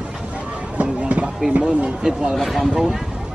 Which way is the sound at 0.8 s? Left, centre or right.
Right.